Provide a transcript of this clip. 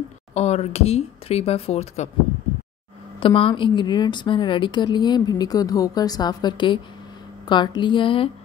और घी 3/4 कप। तमाम इंग्रेडिएंट्स मैंने रेडी कर लिए हैं। भिंडी को धोकर साफ़ करके काट लिया है।